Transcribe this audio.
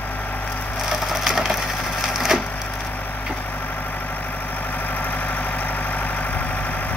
(no speech)